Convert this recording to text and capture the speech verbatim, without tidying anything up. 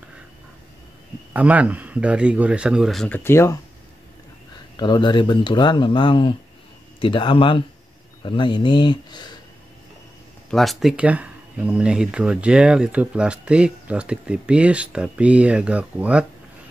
Aman dari goresan-goresan kecil. Kalau dari benturan memang tidak aman karena ini plastik ya, yang namanya hidrogel itu plastik, plastik tipis tapi agak kuat.